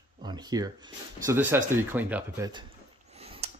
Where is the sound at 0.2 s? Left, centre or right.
Centre.